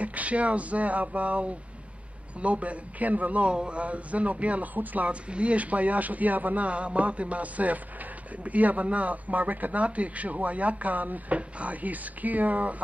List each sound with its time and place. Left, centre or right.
0.0 s speech: right
3.4 s speech: right
5.3 s speech: right